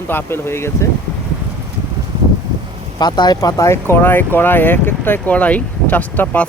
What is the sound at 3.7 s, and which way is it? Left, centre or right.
Speech, left.